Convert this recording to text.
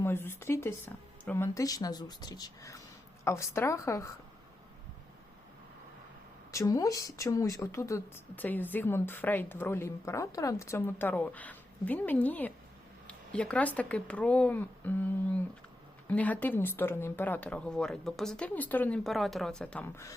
Зустрітися, романтична зустріч. А в страхах чомусь отут от цей Зігмунд Фрейд в ролі імператора в цьому таро, він мені якраз таки про негативні сторони імператора говорить, бо позитивні сторони імператора — це там.